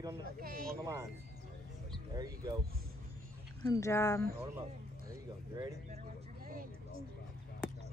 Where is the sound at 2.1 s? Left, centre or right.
Centre.